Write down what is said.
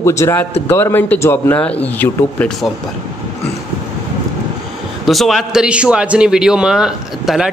Gujarat government જોબના YouTube platform પર. દોસ્તો, વાત કરીશું આજની વિડીયોમાં.